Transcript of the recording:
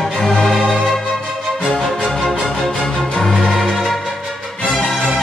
(no speech)